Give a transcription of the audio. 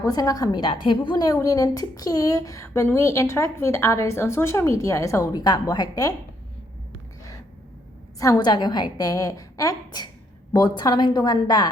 생각합니다. 대부분의 우리는 특히 when we interact with others on social media에서 우리가 뭐 할 때? 상호작용할 때 act 뭐처럼 행동한다.